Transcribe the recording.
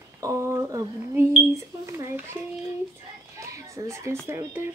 All of these on my face. So let's get started with the